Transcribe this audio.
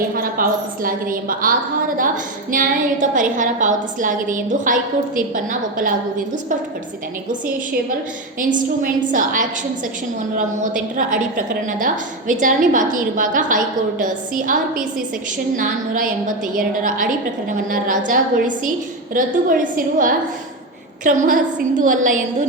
ಪರಿಹಾರ ಪಾವತಿಸಲಾಗಿದೆ ಎಂಬ ಆಧಾರದ ನ್ಯಾಯಯುತ ಪರಿಹಾರ ಪಾವತಿಸಲಾಗಿದೆ ಎಂದು ಹೈಕೋರ್ಟ್ ತೀರ್ಪನ್ನು ಒಪ್ಪಲಾಗುವುದು ಎಂದು ಸ್ಪಷ್ಟಪಡಿಸಿದೆ. Negotiable instruments act section 138ರ ಅಡಿ ಪ್ರಕರಣದ ವಿಚಾರಣೆ ಬಾಕಿ ಇರುವಾಗ high court CrPC section 482ರ ಅಡಿ ಪ್ರಕರಣವನ್ನು ರದ್ದುಗೊಳಿಸಿರುವ ಕ್ರಮ ಸಿಂಧುವಲ್ಲ ಎಂದು.